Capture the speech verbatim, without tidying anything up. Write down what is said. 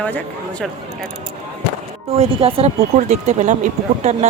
যাক, চলো টাটা। তো এদিকে আসার পুকুর দেখতে পেলাম, এই পুকুরটার নাম।